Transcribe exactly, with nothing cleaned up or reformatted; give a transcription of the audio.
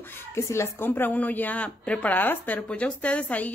que si las compra uno ya preparadas, pero pues ya ustedes ahí.